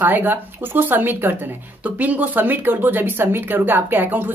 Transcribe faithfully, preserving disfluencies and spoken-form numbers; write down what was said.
आएगा उसको सबमिट कर देना है। तो पिन को सबमिट कर दो। जब भी सबमिट करोगे आपका अकाउंट हो।